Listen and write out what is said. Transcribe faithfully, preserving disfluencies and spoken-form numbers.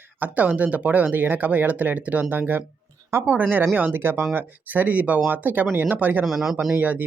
அத்தை வந்து இந்த புடவை வந்து எனக்காக ஏலத்தில் எடுத்துகிட்டு வந்தாங்க. அப்போ உடனே ரம்யா வந்து கேட்பாங்க, சரி தீபா, உன் அத்தைக்காக நீ என்ன பரிகாரம் வேணாலும் பண்ணுவியா?